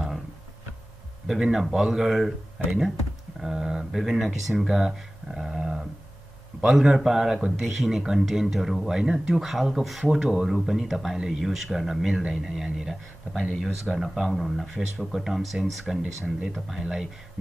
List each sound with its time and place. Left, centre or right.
1.2 s speech: centre
5.3 s speech: centre